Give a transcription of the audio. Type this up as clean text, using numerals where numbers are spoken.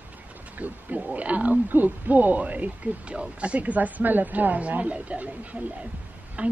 Good boy. Girl. Good boy. Good dogs. I think because I smell of her. Hello, darling. Hello.